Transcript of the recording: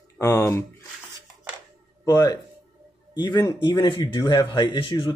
But even if you do have height issues with